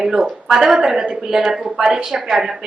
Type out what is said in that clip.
లో 10వ తరగతి పిల్లలకు పరీక్ష ప్యాడ్ల.